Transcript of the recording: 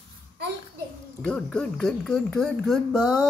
Good, good, good, good, good, good boy.